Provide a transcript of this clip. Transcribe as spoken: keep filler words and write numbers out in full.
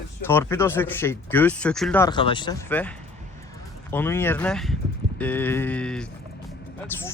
Torpido sök şey göğüs söküldü arkadaşlar ve onun yerine eee,